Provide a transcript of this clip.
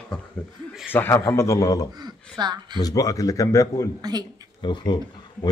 صح يا محمد ولا غلط؟ صح. مش بقك اللي كان بياكل؟ أيوة.